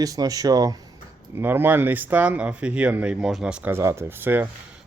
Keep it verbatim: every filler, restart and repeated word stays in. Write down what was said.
Звісно, що нормальний стан, офігенний, можна сказати. Все.